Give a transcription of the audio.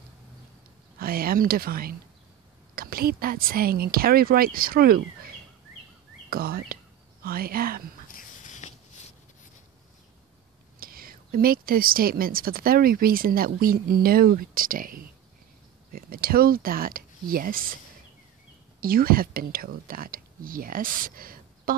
I am divine. Complete that saying and carry right through. God, I am. We make those statements for the very reason that we know today. We've been told that, yes. You have been told that, yes.